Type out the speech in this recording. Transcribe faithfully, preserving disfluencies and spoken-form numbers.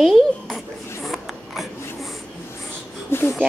Did